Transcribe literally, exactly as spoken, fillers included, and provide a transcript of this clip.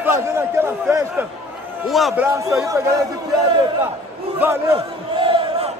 Fazendo aquela festa. Um abraço aí pra galera de Piabetá. Valeu!